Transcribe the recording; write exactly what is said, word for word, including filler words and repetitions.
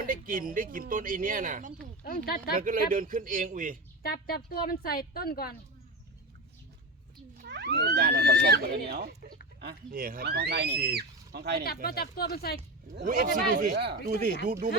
ได้กินได้กินต้นไอเนี้ยน่ะ ต้องจับจับ มันก็เลยเดินขึ้นเองอุ้ย จับจับตัวมันใส่ต้นก่อน ญาติมันผสมกันเหนียว เนี่ยครับ ของใครนี่ ของใครนี่ จับมาจับตัวมันใส่ อุ้ย FC ดูสิดูสิดูดู.